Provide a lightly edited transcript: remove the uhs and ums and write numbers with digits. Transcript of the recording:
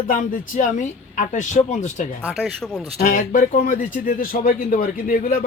দাম দিচ্ছি আমি 2850 টাকা। 2850 টাকা। হ্যাঁ, একবারে কমে দিচ্ছি, দিতে সবাই কিনতে পারে। কিন্তু এগুলো।